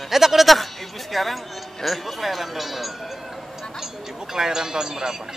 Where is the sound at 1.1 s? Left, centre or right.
Centre.